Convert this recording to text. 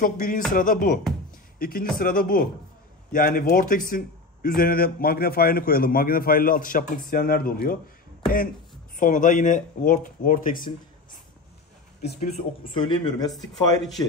Çok birinci sırada bu. İkinci sırada bu. Yani Vortex'in üzerine de Magnifier'ını koyalım. Magnifier'la atış yapmak isteyenler de oluyor. En sonra da yine Vortex'in ismini söyleyemiyorum ya. Stickfire 2.